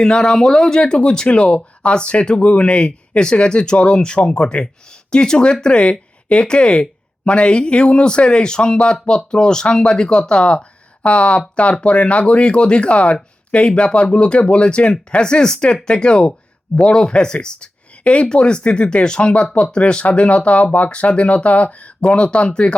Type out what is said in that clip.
হাসিনার আমলেও যেটুকু ছিল আজ সেটুকু নেই, এসে গেছে চরম সংকটে। কিছু ক্ষেত্রে একে মানে এই ইউনূসের এই সংবাদপত্র, সাংবাদিকতা, তারপরে নাগরিক অধিকার, এই ব্যাপারগুলোকে বলেছেন ফ্যাসিস্টের থেকেও বড় ফ্যাসিস্ট। এই পরিস্থিতিতে সংবাদপত্রের স্বাধীনতা, বাক স্বাধীনতা, গণতান্ত্রিক।